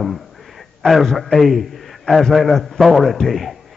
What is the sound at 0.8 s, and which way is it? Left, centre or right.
A man's voice, centre.